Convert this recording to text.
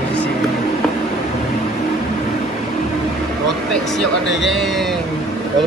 Rotek siap ada, geng.